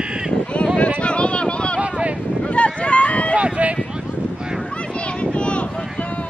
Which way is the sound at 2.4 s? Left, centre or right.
Left.